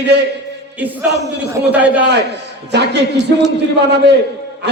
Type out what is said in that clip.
ইসলাম যদি ক্ষমতায় যায়, যাকে কৃষিমন্ত্রী বানাবে।